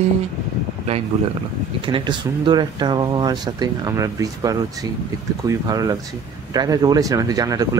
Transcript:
Line ভুলে গেল। এখানে একটা সুন্দর একটা আবহাওয়ার সাথে আমরা ব্রিজ পার হচ্ছি, দেখতে খুবই ভালো লাগছে। ড্রাইভারকে বলেছিলাম একটু জানলাটা খোলা।